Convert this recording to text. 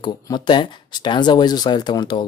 ಮತ್ತು ಸ್ಟ್ಯಾನ್ಸಾ ವೈಸು ಸಹ ಇಲ್ಲಿ ತಗೊಳ್ತಾ.